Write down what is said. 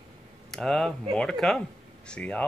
More to come. See y'all.